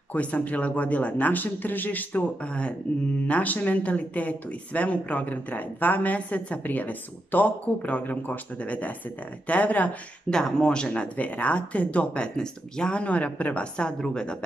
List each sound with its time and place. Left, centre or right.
0.1 s speech: left
2.4 s speech: left
3.3 s speech: left
10.3 s speech: centre